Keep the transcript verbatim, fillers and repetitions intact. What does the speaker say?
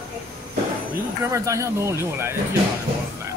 我一个哥们儿张向东领我来的，介绍的我来。